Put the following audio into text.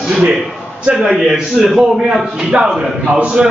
磁铁，这个也是后面要提到的，考试。